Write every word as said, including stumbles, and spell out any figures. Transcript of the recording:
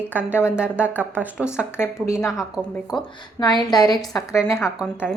ಬೇಕಂದರೆ ಒಂದು ಅರ್ಧ ಕಪ್ಪಷ್ಟು ಸಕ್ಕರೆ ಪುಡಿನ ಹಾಕ್ಕೊಬೇಕು. ನಾ ಇಲ್ಲಿ ಡೈರೆಕ್ಟ್ ಸಕ್ಕರೆನೇ ಹಾಕ್ಕೊತಾ.